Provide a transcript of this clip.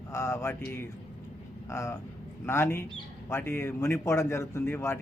వాటి నాని వాటి మునిగిపోవడం జరుగుతుంది. వాటి.